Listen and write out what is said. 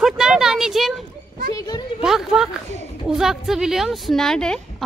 Kurt nerede anneciğim? Bak bak. Uzakta biliyor musun? Nerede?